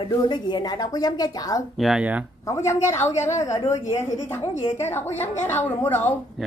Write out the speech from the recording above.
Đưa nó về nè, đâu có dám ghé chợ. Dạ dạ. Không có dám ghé đâu chứ, rồi đưa về thì đi thẳng về chứ đâu có dám ghé đâu rồi mua đồ. Dạ.